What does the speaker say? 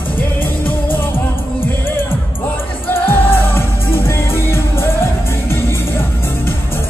Yeah, no, yeah. What is love? Baby, don't hurt me.